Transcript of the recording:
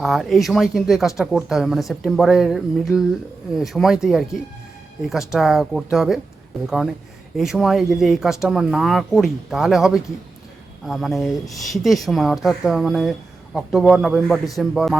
আর এই সময় কিন্তু এই কাজটা করতে হবে, মানে সেপ্টেম্বরের মিডল সময়তেই আর কি এই কাজটা করতে হবে। কারণ এই সময় যদি এই কাজটা আমরা না করি তাহলে হবে কি, মানে শীতের সময় অর্থাৎ মানে October, November, December.